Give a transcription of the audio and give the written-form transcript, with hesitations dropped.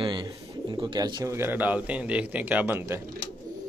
इनको कैल्शियम वगैरह डालते हैं, देखते हैं क्या बनता है।